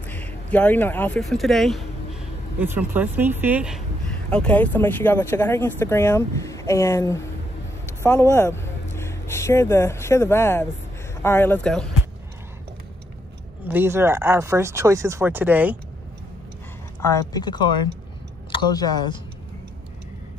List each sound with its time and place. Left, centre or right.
0.0 s speech: centre
13.7 s speech: centre
17.0 s speech: centre